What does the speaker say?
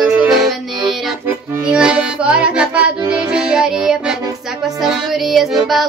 Da maneira. Vim lá de fora tapado de judiaria pra dançar com essas gurias no balão.